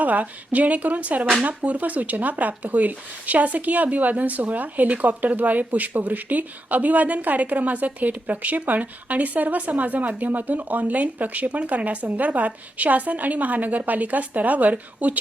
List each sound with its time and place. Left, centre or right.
0.0 s speech: right